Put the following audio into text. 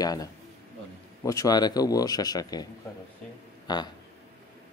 بۆ چوارەکە و بۆ شەشەکەی.